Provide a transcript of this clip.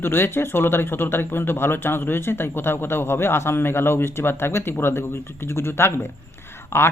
রয়েছে। 16 তারিখ 17 তারিখ পর্যন্ত ভালো চান্স রয়েছে, তাই কোথাও কোথাও হবে। আসাম, মেঘালয় বৃষ্টিপাত থাকবে, ত্রিপুরার দিকেও কিছু কিছু থাকবে।